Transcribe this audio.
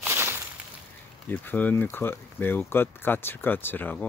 잎은 매우 까칠까칠하고.